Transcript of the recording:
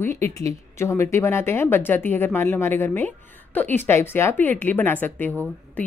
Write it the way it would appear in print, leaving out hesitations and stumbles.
हुई इडली, जो हम इडली बनाते हैं बच जाती है अगर मान लो हमारे घर में, तो इस टाइप से आप ये इडली बना सकते हो। तो।